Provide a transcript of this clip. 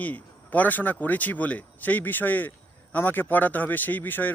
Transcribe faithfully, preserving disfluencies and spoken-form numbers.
পড়াশোনা করেছি বলে সেই বিষয়ে আমাকে পড়াতে হবে, সেই বিষয়ের।